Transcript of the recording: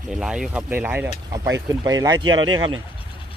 ได้หลายอยู่ครับได้หลายแล้วเอาไปขึ้นไปหลายเที่ยแล้วเด้ครับนี่